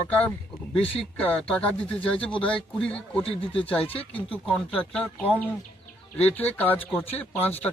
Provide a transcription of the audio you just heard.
সরকার বেশি টাকা দিতে চাইছে, বোধহয় 20 কোটি দিতে চাইছে, কিন্তু কন্ট্রাক্টর কম রেটে কাজ করছে, 5 টাকা।